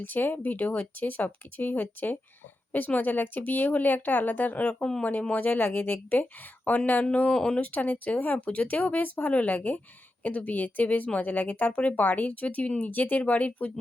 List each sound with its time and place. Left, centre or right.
0.0 s speech: left
4.7 s speech: centre
5.0 s speech: left
7.6 s speech: left